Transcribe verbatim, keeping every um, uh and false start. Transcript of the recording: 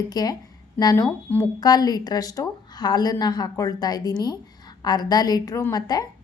ಅದಕ್ಕೆ ನಾನು ಮುಕ್ಕಾಲು ಲೀಟ್ರಷ್ಟು ಹಾಲನ್ನು ಹಾಕ್ಕೊಳ್ತಾ ಇದ್ದೀನಿ. ಅರ್ಧ ಲೀಟ್ರು ಮತ್ತು.